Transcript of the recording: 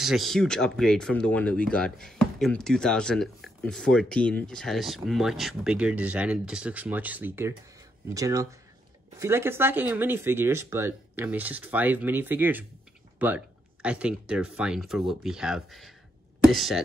This is a huge upgrade from the one that we got in 2014. It just has much bigger design and it just looks much sleeker. In general, I feel like it's lacking in minifigures, but I mean, it's just 5 minifigures, but I think they're fine for what we have. This set.